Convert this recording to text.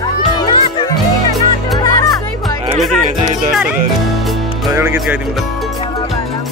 हामी चाहिँ यहाँ चाहिँ दर्शकहरू। ल एउटा गीत गाइदिउँ ल।